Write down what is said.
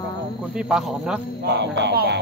คุณพี่ปาหอมเนาะ เปล่าเปล่าเปล่า